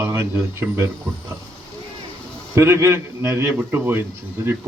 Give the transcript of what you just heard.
15 லட்சம் பேர் கொடுத்தார். பிறகு நிறைய விட்டு போயிருந்துச்சுன்னு சொல்லி.